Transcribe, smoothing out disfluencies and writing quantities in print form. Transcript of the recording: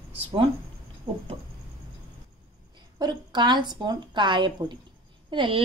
Spoon ഉപ്പ്, ഒരു 1/4 spoon കായപ്പൊടി. ഇതെല്ലാം.